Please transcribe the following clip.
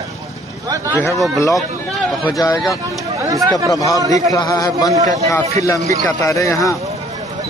जो है वो ब्लॉक हो जाएगा। इसका प्रभाव दिख रहा है बंद का, काफ़ी लंबी कतारें यहाँ।